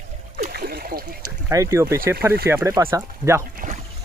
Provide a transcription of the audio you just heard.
IT ઓફિસે ફરીથી આપણે પાછા જાઓ.